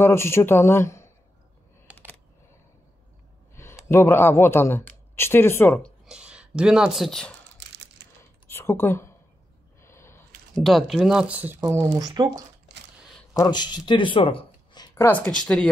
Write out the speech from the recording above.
Короче, что-то она... Добро. А, вот она. 4,40. 12. Сколько? Да, 12, по-моему, штук. Короче, 4,40. Краска 4 евро.